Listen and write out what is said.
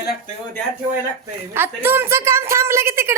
लागतंय हो, ध्यान ठेवायला लागतंय. आता तुमचं काम थांबलं की तिकडे.